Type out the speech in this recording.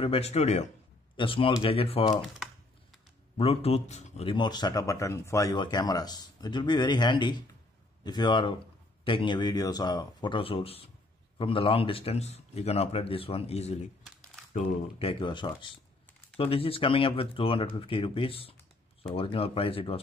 Everybody Studio, a small gadget for Bluetooth remote shutter button for your cameras. It will be very handy if you are taking a videos or photo shoots from the long distance. You can operate this one easily to take your shots. So this is coming up with 250 rupees. So original price it was